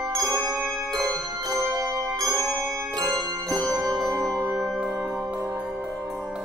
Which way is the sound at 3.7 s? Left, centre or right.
Right.